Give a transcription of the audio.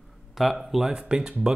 Tá? O Live Paint.